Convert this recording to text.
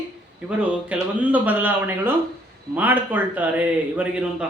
ಇವರು ಕೆಲವೊಂದು ಬದಲಾವಣೆಗಳು ಮಾಡಿಕೊಳ್ತಾರೆ. ಇವರಿಗಿರುವಂತಹ.